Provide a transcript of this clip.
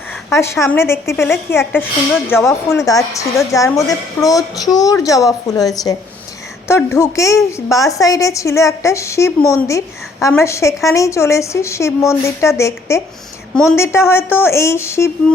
আর সামনে দেখতে পেলে কি একটা সুন্দর জবা ফুল গাছ ছিল, যার মধ্যে প্রচুর জবা ফুল হয়েছে। তো ঢুকেই বা সাইডে ছিল একটা শিব মন্দির, আমরা সেখানেই চলে এসেছি শিব মন্দিরটা দেখতে। মন্দিরটা হয়তো এই শিব।